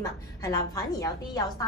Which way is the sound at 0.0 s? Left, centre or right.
Centre.